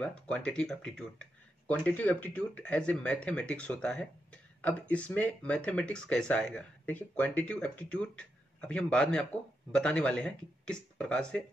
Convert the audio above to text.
बात quantitative aptitude. Quantitative aptitude as a mathematics होता है। अब इसमें मैथमेटिक्स कैसा आएगा, देखिए क्वांटिटेटिव एप्टीट्यूड अभी हम बाद में आपको बताने वाले हैं कि किस प्रकार से।